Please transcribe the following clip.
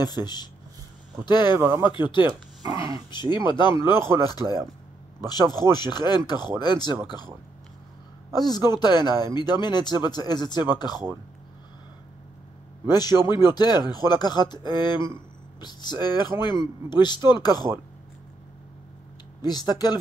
נפש. כותב הרמ"ק יותר, שאם אדם לא יכול ללכת לים, ועכשיו חושך, אין כחול, אין צבע כחול, אז יסגור את העיניים, ידמיין איזה צבע כחול. ויש שאומרים יותר, יכול לקחת, איך אומרים, בריסטול כחול, ויסתכל.